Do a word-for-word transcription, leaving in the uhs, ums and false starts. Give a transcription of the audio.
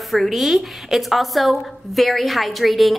Fruity. It's also very hydrating.